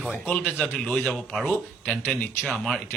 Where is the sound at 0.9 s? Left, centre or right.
Centre.